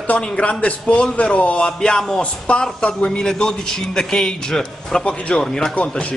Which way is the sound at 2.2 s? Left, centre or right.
Left.